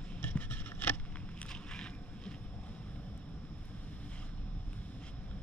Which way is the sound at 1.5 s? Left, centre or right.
Centre.